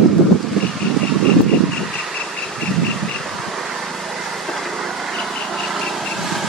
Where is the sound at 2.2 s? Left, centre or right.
Left.